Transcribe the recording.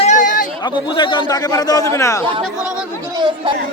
আপু বুঝাই তখন তাকে পারা দেওয়া যাবে না।